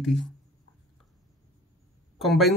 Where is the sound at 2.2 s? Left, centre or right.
Centre.